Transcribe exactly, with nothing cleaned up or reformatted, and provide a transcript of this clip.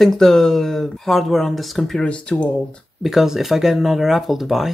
Think the hardware on this computer is too old, because if I get another Apple device,